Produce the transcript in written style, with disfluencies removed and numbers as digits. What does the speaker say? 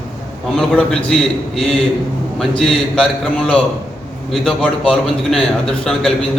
మమ్మల్ని కూడా పిలిచి ఈ మంచి కార్యక్రమంలో మీతో పాటు పాలు పంచుకునే అదృష్టాన్ని కల్పించిన.